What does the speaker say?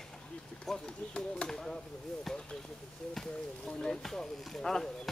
Huh?